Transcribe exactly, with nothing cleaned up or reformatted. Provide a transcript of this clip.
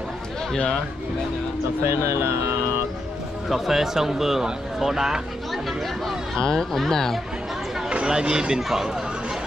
Dạ. Cà phê này là cà phê sân vườn phố đá. Ở ở nào? La Gi, Bình Thuận.